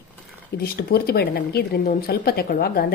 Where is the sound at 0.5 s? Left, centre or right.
Left.